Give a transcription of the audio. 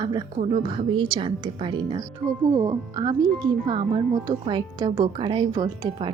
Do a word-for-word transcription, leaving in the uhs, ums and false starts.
আমরা কোনোভাবেই জানতে পারি না। তবুও আমি কিংবা আমার মতো কয়েকটা বোকারাই বলতে পারি।